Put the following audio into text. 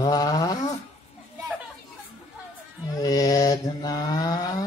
2, 1.